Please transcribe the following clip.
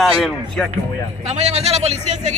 A denunciar que voy a hacer. Vamos a llamar a la policía enseguida.